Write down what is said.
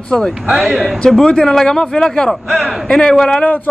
Jabuutina lagama filo karo inay walaalahood.